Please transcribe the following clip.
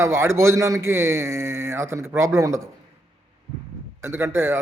వాడి భోజనానికి అతనికి ప్రాబ్లం ఉండదు, ఎందుకంటే.